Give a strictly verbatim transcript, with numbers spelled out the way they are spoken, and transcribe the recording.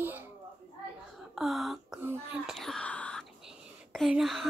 Are going to hide, gonna hide.